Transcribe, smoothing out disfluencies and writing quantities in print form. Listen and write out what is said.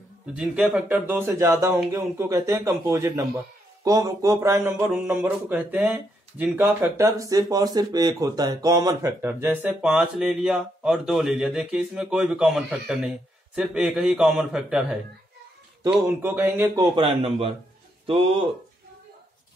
तो जिनके फैक्टर दो से ज्यादा होंगे उनको कहते हैं कंपोजिट नंबर। को प्राइम नंबर उन नंबरों को कहते हैं जिनका फैक्टर सिर्फ और सिर्फ एक होता है, कॉमन फैक्टर। जैसे 5 ले लिया और 2 ले लिया, देखिए इसमें कोई भी कॉमन फैक्टर नहीं, सिर्फ एक ही कॉमन फैक्टर है, तो उनको कहेंगे को प्राइम नंबर। तो।